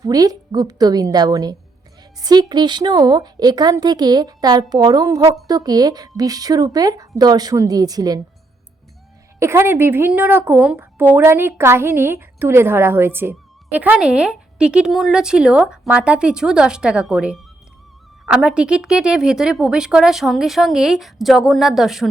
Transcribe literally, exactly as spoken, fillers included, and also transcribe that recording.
পুরীর গুপ্ত বৃন্দাবনে। শ্রীকৃষ্ণ এখান থেকে তার পরম ভক্তকে বিশ্বরূপের দর্শন দিয়েছিলেন। এখানে বিভিন্ন রকম পৌরাণিক কাহিনী তুলে ধরা হয়েছে। এখানে টিকিট মূল্য ছিল মাথাপিছু দশ টাকা করে। আমরা টিকিট কেটে ভেতরে প্রবেশ করার সঙ্গে সঙ্গেই জগন্নাথ দর্শন।